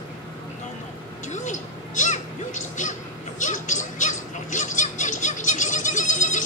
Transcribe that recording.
No, no. You. You. You. You. You. You. You. You. You. You. You. You. You. You.